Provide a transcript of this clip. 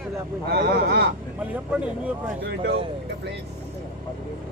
మళ్ళీ చెప్పండి.